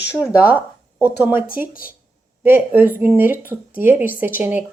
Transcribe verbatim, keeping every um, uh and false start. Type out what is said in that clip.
Şurada otomatik ve özgünleri tut diye bir seçenek.